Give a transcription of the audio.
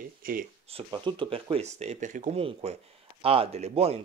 E soprattutto per queste e perché comunque ha delle buone